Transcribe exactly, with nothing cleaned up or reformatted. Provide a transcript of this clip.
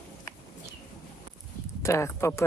Так,